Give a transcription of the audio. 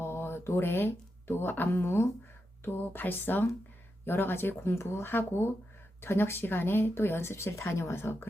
노래, 또 안무, 또 발성 여러 가지 공부하고 저녁 시간에 또 연습실 다녀와서.